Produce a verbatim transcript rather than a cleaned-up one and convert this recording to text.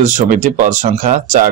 সমিতি, পদ সংখ্যা চার।